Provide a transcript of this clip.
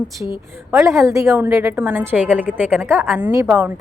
వాళ్ళు హెల్తీగా ఉండేటట్టు మనం చేయగలిగితే కనుక అన్నీ బాగుంటాయి.